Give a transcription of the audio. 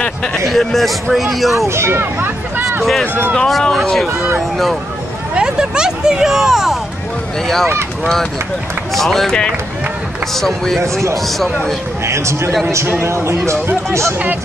PMS Radio. Yes, what's going on with you? You already know. Where's the rest of y'all? They out grinding. Slim. Okay. Somewhere, Gleam somewhere. And together with now leads 57.